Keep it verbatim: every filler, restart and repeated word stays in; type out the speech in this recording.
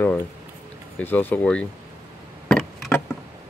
It's also working.